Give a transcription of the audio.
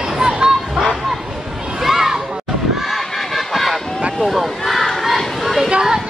Kacau dong.